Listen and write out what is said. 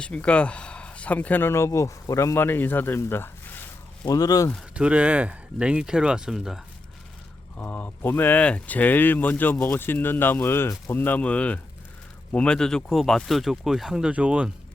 안녕하십니까. 삼캐는 어부 오랜만에 인사드립니다. 오늘은 들에 냉이 캐러 왔습니다. 봄에 제일 먼저 먹을 수 있는 나물, 봄나물, 몸에도 좋고 맛도 좋고 향도 좋은.